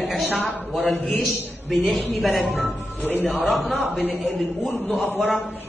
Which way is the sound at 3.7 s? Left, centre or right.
Left.